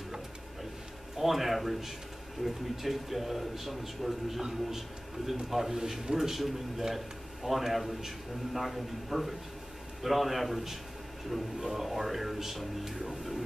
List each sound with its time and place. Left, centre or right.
1.1 s a man's voice: centre